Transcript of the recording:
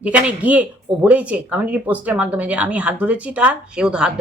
যেখানে গিয়ে ও বলেইছে কমিউনিটি পোস্টের মাধ্যমে যে আমি হাত ধরেছি তার, সেও হাত।